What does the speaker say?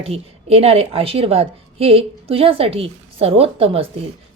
येणारे आशीर्वाद हे तुझ्यासाठी सर्वोत्तम असतील.